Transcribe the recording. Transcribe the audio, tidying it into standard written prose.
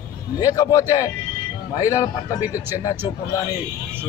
లేకపోతే మహిళల పట్ల మీకు చిన్న చూపు ఉందని.